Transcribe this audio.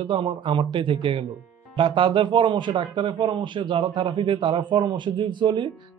তো আমারটাই থেকে গেল। তাদের পরামর্শে, ডাক্তারের পরামর্শে, যারা থেরাপি দেয় তারা পরামর্শে যদি চলি।